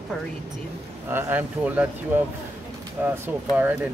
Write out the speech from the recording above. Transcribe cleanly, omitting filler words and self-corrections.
Operating. I'm told that you have so far identified.